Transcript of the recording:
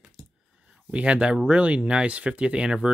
We had that really nice 50th anniversary.